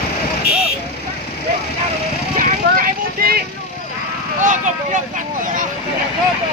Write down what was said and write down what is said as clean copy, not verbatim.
Oh, goblok.